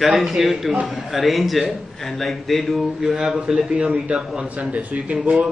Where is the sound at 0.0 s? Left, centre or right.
Centre.